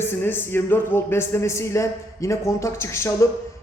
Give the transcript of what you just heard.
24 volt beslemesiyle yine kontak çıkışı alıp.